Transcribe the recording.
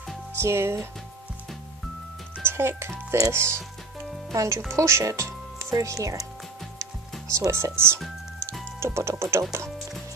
You take this and you push it through here so it fits. Dope dope dope.